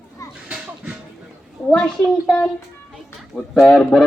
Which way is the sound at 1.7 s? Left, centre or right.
Centre.